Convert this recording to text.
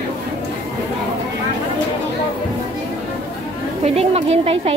Pwedeng maghintay sa